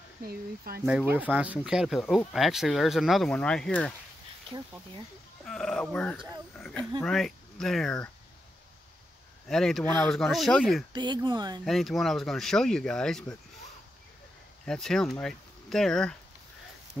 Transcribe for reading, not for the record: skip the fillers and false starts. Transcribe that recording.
Maybe we find some Maybe we'll find some caterpillar. Oh, actually, there's another one right here. Careful, dear. Where? Right there. That ain't the one I was going to show you. Big one. That ain't the one I was going to show you guys, but that's him right there.